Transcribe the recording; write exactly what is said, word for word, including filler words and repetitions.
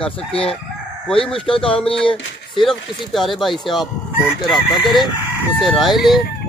कर सकते हैं। कोई मुश्किल काम नहीं है, सिर्फ किसी प्यारे भाई से आप फ़ोन पर राब्ता करें, उससे राय लें।